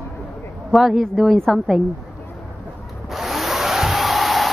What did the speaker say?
While he's doing something.